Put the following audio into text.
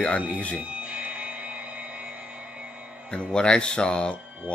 Uneasy. And what I saw